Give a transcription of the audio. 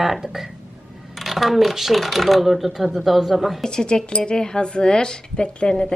Koyardık. Tam milkshake gibi olurdu tadı da o zaman. İçecekleri hazır. Pipetlerini de.